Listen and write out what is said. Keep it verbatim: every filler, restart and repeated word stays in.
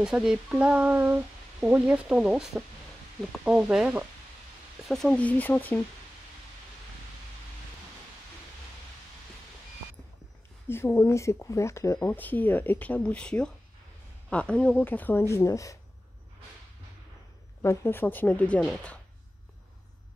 Ça, des plats relief tendance, donc en verre, soixante-dix-huit centimes. Ils ont remis ces couvercles anti-éclaboussure à un euro quatre-vingt-dix-neuf, vingt-neuf centimètres de diamètre.